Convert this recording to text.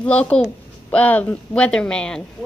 Local weatherman.